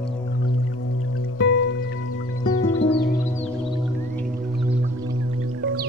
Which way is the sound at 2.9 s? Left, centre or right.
Left.